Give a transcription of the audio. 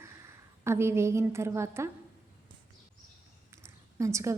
అవి వేగిన తర్వాత మంచిగా.